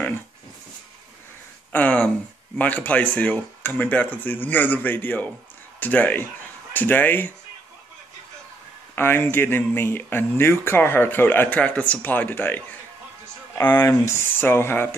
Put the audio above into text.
Michael Place here, coming back with another video today. Today, I'm getting me a new Carhartt coat at Tractor Supply today. I'm so happy.